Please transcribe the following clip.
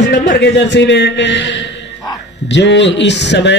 Number के Jersey में जो इस समय।